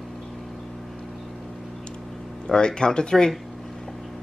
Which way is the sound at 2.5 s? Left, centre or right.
Centre.